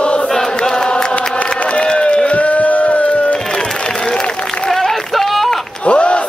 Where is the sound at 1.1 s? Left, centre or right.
Left.